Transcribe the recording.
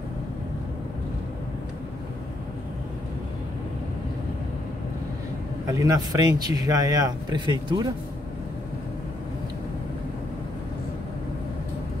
Ali na frente já é a prefeitura.